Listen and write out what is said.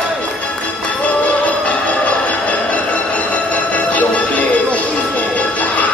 John Flex.